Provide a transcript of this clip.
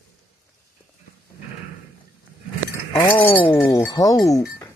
Oh, Hope.